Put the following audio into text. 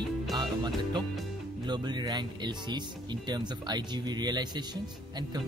Are among the top globally ranked LCs in terms of IGV realizations and